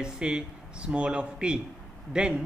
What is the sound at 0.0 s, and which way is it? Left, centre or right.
Speech, centre.